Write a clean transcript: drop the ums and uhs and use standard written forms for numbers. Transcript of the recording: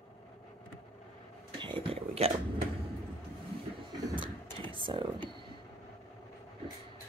Okay, there we go. Okay, so.